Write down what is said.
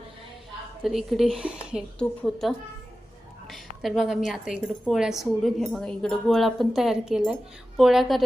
तर इकडे हे तूप होतं. तर बघा, मी आता इकडं पोळ्या सोडून, हे बघा, इकडं गोळा पण तयार केला आहे. पोळ्या.